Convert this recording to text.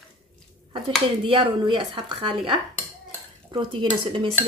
Hadda waxayna diyaar oo nooya, asxaabta qaaliga ah. Rootigeena soo dhamaysan.